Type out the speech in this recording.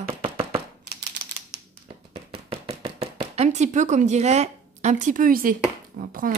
Un petit peu, comme dirait, un petit peu usé. On va prendre